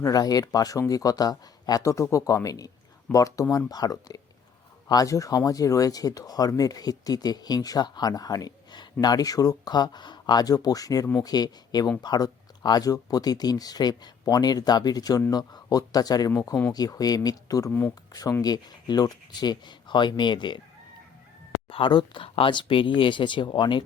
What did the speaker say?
রায়ের প্রাসঙ্গিকতা এতটুকু কমেনি বর্তমান ভারতে। আজও সমাজে রয়েছে ধর্মের ভিত্তিতে হিংসা, হানাহানি। নারী সুরক্ষা আজও প্রশ্নের মুখে এবং ভারত আজও প্রতিদিন স্রেফ পণের দাবির জন্য অত্যাচারের মুখোমুখি হয়ে মৃত্যুর মুখ সঙ্গে লড়তে হয় মেয়েদের। ভারত আজ পেরিয়ে এসেছে অনেক।